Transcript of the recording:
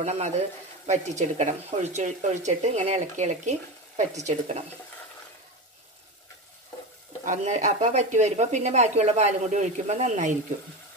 അത് വറ്റിച്ചെടുക്കണം. ഒഴിച്ചിട്ട് ഇങ്ങനെ ഇളക്കി ഇളക്കി വറ്റിച്ചെടുക്കണം. അന്ന് അപ്പോൾ വറ്റി വരുമ്പോൾ പിന്നെ ബാക്കിയുള്ള പാലും കൂടി ഒഴിക്കുമ്പോൾ നന്നായിരിക്കും.